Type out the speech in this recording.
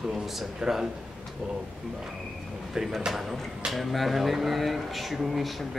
Sentral o primer mano. مرحله یک شروع می‌شه.